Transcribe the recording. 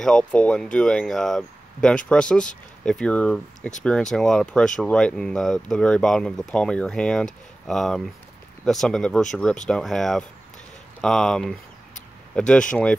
Helpful when doing bench presses if you're experiencing a lot of pressure right in the very bottom of the palm of your hand. That's something that VersaGrips don't have. Additionally,